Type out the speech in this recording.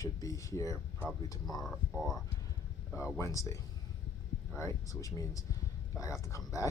Should be here probably tomorrow or Wednesday. All right, so which means I have to come back.